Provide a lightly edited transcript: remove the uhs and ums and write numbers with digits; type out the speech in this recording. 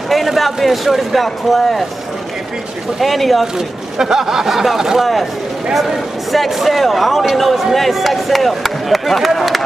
Ain't about being short, it's about class. And he ugly. It's about class. Sexel. I don't even know his name. Sexel.